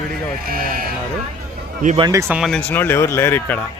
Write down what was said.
విడిగా వచ్చినాయి అంటున్నారు. ఈ బండికి సంబంధించిన వాళ్ళు ఎవరు లేరు ఇక్కడ.